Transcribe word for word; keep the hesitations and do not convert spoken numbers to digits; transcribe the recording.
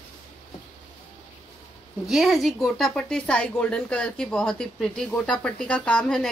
ये है जी गोटा पट्टी साई गोल्डन कलर की, बहुत ही प्रिटी गोटा पट्टी का काम है।